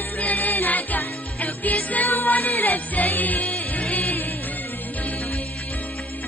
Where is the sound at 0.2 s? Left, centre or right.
Left.